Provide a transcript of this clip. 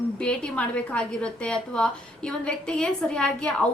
ಭೇಟಿ ಮಾಡ್ಬೇಕಾಗಿರುತ್ತೆ, ಅಥವಾ ಈ ಒಂದು ವ್ಯಕ್ತಿಗೆ ಸರಿಯಾಗಿ.